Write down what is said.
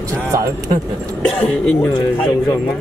Tsis txawv. Ib nyuag zoo zog mas.